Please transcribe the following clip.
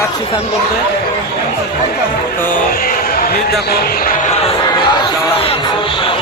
যাচ্ছি স্নান করতে। তো ভিড় দেখো কত লোক যাওয়া।